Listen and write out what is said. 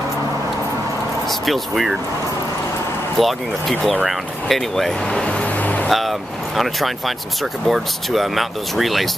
This feels weird vlogging with people around. Anyway, I'm gonna try and find some circuit boards to mount those relays.